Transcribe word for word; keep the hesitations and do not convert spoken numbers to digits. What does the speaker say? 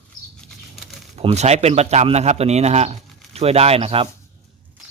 ผมใช้เป็นประจำนะครับตัวนี้นะฮะช่วยได้นะครับ